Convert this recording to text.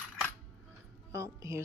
Well, here's